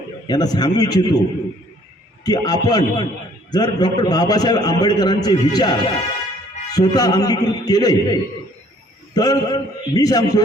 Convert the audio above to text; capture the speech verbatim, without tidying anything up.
यांना सांगू इच्छितो की आपण जर डॉक्टर बाबासाहेब आंबेडकरांचे विचार स्वतः अंगीकृत केले तर मी सांगतो.